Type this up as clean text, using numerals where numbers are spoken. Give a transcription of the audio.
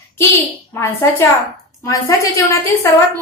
की माणसाच्या जीवनातील सर्वात.